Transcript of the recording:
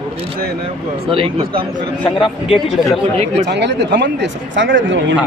त्यांचं आहे ना, सर, एक मिनिट. काम करत नाही. संग्राम, घे तिकडे चल. एक मिनिट. सांगायला ते थांबा ना, ते सांगायला.